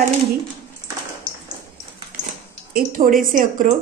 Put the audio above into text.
डालूंगी ये थोड़े से अखरोट।